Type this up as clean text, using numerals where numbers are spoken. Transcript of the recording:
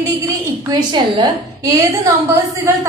Degree ഇക്വേഷനിൽ ഏത് നമ്പേഴ്സുകൾ?